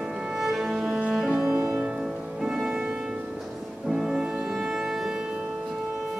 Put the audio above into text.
(no speech)